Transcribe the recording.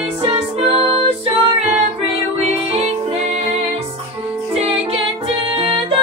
Jesus knows our every weakness. Take it to the